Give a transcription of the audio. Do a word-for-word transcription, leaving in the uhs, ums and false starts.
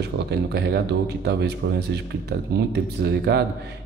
Colocar ele no carregador, que talvez o problema seja porque ele está muito tempo desligado.